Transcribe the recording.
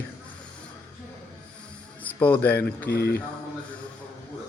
Spodenki.